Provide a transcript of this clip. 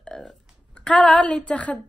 قرار اللي اتخذ.